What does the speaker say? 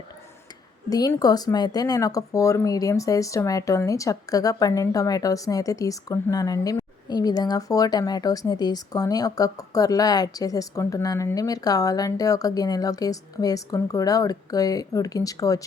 దీనికోసం అయితే నేను ఒక 4 మీడియం సైజ్ టొమాటోల్ని చక్కగా పండిన టొమాటోస్ని అయితే తీసుకుంటున్నానండి. ఈ విధంగా 4 టమాటోస్ని తీసుకొని ఒక కుక్కర్లో యాడ్ చేసేసుకుంటున్నానండి. మీరు కావాలంటే ఒక గిన్నెలోకి వేసుకుని కూడా ఉడికించుకోవచ్చు.